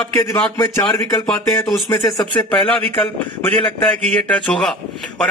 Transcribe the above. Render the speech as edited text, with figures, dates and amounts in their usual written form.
आपके दिमाग में चार विकल्प आते हैं तो उसमें से सबसे पहला विकल्प मुझे लगता है कि ये टच होगा। और।